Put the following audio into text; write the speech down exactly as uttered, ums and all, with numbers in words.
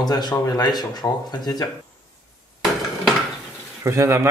再稍微来一小勺番茄酱。首先，咱们拿。